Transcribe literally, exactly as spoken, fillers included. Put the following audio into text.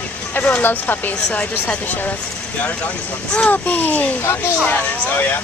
Everyone loves puppies, so I just had to show this. Puppy! Puppy! Oh yeah.